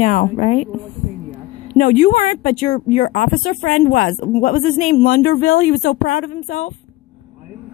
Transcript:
Now, right? No, you weren't, but your officer friend was. What was his name? Lunderville? He was so proud of himself.